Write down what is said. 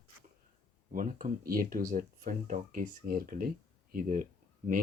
வணக்கம் A to Z fun talkies நேயர்களே, இது மே.